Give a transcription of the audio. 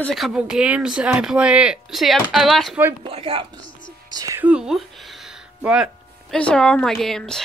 There's a couple games that I play. See, I last played Black Ops 2, but these are all my games.